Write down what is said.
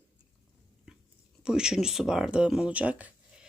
Bu üçüncü su bardağım olacak.